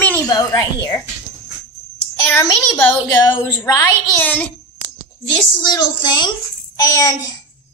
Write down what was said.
Mini boat right here. And our mini boat goes right in this little thing, and